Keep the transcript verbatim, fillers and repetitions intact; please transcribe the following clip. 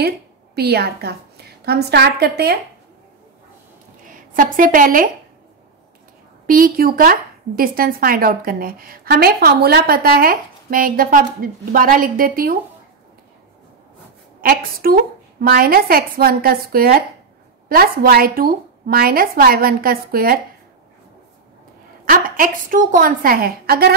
फिर P R का। तो हम स्टार्ट करते हैं। सबसे पहले पी क्यू का distance find out करना है। हमें फॉर्मूला पता है, मैं एक दफा दोबारा लिख देती हूँ। X two minus X one का square plus Y two minus Y one का स्क्वायर। अब एक्स टू कौन सा है? अगर